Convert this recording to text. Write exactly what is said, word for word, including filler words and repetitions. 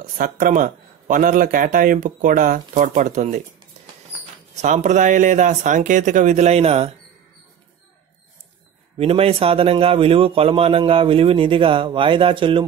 సక్రమ వనరుల కేటాయింపుకు కూడా తోడ్పడుతుంది. సాంప్రదాయ లేదా సాంకేతిక విధులైన వినిమయ సాధనంగా, విలువ కొలమానంగా, విలువ నిధిగా, వాయిదా చెల్లింపు.